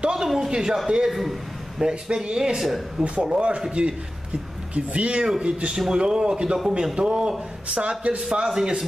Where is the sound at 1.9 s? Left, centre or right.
Right.